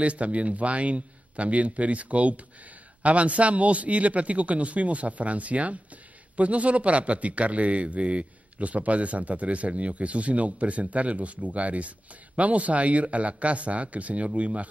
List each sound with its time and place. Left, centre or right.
0.0 s speech: right